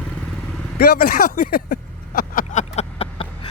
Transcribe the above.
เกือบไปแล้ว